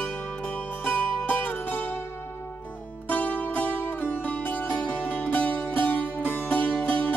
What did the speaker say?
(no speech)